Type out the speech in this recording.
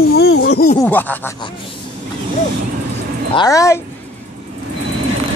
All right.